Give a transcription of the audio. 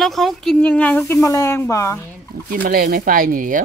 แล้วเขากินยังไง เขากินแมลงบ่ กินแมลงในไฟนี่เดี๋ยว